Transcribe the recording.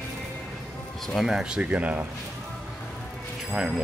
So I'm actually gonna try and